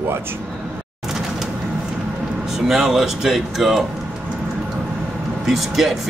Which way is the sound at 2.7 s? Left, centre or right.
Centre.